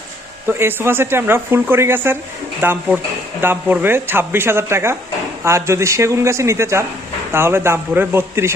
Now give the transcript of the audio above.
তো এই সোফা সেটটি আমরা ফুলকড়ি গাছের দাম পড়বে 26,000 টাকা। আর যদি সেগুন গাছে নিতে চান তাহলে দাম পড়বে 32,000।